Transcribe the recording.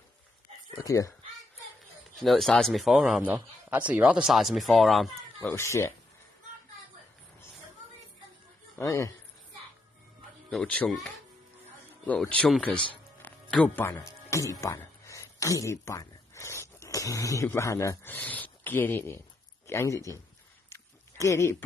Look here. You know the size of my forearm though. Actually, you're the size of my forearm, little shit. Aren't you? Little chunk. Little chunkers. Good banner. Get it, banner. Get it, banner. Get it, banner. Get it in. Get it in. Get it.